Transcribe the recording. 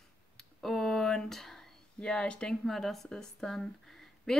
Und ja, ich denke mal, das ist dann